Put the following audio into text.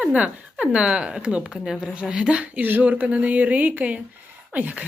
Одна кнопка не вражає, да? І Жорка на неї рикає. А як.